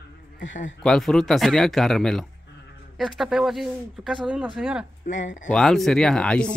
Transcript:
Ajá. ¿Cuál fruta sería, Carmelo? Es que está pegado allí en su casa de una señora. ¿Cuál sería? Ahí sí.